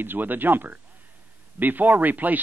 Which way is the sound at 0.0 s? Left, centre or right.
Right.